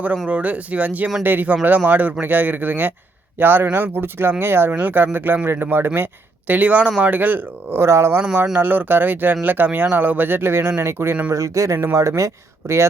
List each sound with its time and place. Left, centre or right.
0.3 s speech: right
4.7 s speech: right
6.5 s speech: right
7.8 s speech: right
8.5 s speech: right
11.3 s speech: right